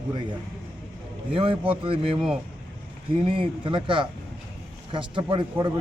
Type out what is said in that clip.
గురయ్యారు. ఏమైపోతుంది, మేము తిని తినక కష్టపడి.